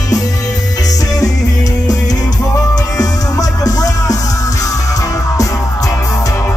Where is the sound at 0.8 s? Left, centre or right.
Left.